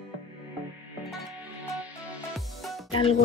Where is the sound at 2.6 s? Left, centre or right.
Centre.